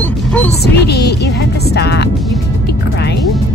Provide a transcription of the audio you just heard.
Sweetie, you have to stop. You can't be crying.